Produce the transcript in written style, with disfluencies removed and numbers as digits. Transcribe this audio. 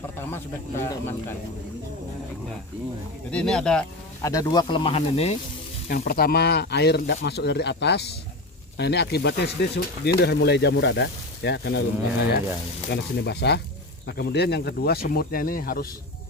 Pertama sudah kita amankan. Ya. Jadi ini ada dua kelemahan ini. Yang pertama air masuk dari atas. Nah, ini akibatnya sini sudah mulai jamur ada ya, karena basah ya, karena sini basah. Nah, kemudian yang kedua semutnya ini harus.